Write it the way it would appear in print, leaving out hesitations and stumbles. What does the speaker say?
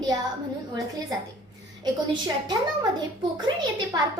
India म्हणून ओळखले जाते. 1998मध्ये पोखरण येथे पार.